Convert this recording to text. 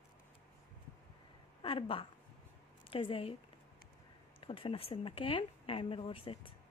4 تزايد. ندخل في نفس المكان نعمل غرزة.